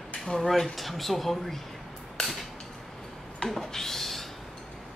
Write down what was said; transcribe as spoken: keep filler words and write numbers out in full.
Alright, I'm so hungry. Oops.